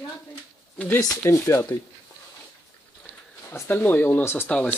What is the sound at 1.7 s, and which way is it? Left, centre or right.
Speech, left.